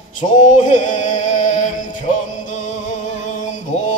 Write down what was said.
소행 평등.